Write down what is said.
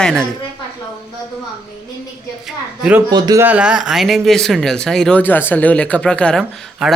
ఆయనది. రేపు అట్లా ఉండొద్దు మమ్మీ, నేను నీకు చెప్తే అర్థం. ఈరోజు పొద్దుగాల ఆయన ఏం చేస్తుండే తెలుసా? ఈరోజు అసలు లెక్క ప్రకారం ఆడ.